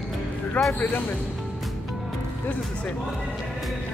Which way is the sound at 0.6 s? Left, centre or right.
Left.